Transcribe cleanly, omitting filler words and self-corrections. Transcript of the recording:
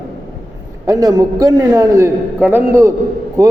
அந்த முக்கண்ணினானது கடம்பூர்.